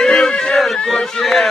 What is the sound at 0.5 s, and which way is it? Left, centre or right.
Speech, centre.